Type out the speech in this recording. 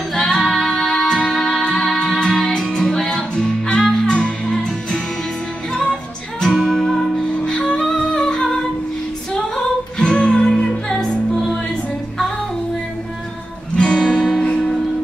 Life. Well, I have just enough time. So put on your best, boys, and I'll wear my pearls.